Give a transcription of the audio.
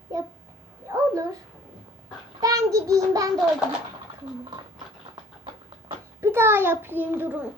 Yap, olur. Ben gideyim, ben de oynayayım. Tamam. Bir daha yapayım, durun.